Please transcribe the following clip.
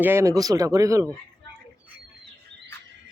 যাই আমি গোসলটা করে ফেলবো।